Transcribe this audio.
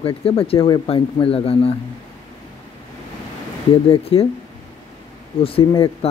के बचे हुए पॉइंट में लगाना है। ये देखिए, उसी में एक।